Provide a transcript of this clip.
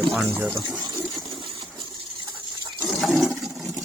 પાણી છે તો.